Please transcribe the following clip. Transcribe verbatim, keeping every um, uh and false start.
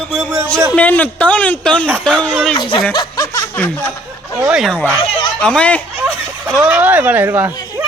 ฉันแม่นโต้นต้นต้นใช่ไหม โอ้ยยังวะเอาไหม โอ้ยมาไหนหรือเปล่า